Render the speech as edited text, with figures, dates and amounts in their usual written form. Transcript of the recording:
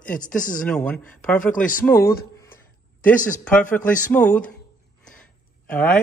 This is a new one. Perfectly smooth. This is perfectly smooth. All right.